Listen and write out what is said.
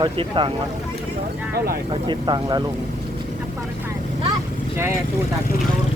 เขาคิดตังค์แล้ว เท่าไหร่ เขาคิดตังค์แล้วลุง แช่ตู้ตาขึ้นโล